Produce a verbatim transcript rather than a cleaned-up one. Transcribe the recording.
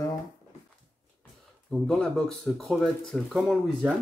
Donc dans la box crevettes comme en Louisiane.